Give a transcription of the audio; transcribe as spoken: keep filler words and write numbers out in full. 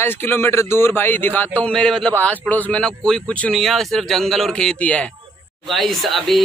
Kilometre दूर भाई दिखाता हूँ मेरे मतलब आस पड़ोस में ना कोई कुछ नहीं है, सिर्फ जंगल और खेत ही है। गाइस अभी।